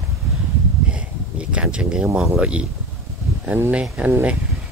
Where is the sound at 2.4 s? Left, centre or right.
Centre.